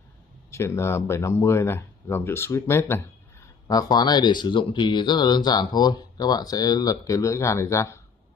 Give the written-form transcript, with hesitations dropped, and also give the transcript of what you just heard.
Chuyện 750 này, dòng chữ Swiss Made này. Và khóa này để sử dụng thì rất là đơn giản thôi. Các bạn sẽ lật cái lưỡi gà này ra.